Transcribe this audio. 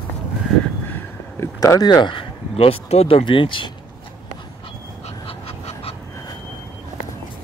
Ele tá ali, ó. Gostou do ambiente.